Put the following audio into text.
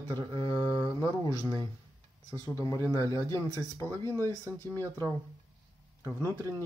Наружный сосуда Маринелли 11,5 сантиметров, внутренний.